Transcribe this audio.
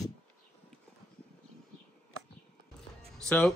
So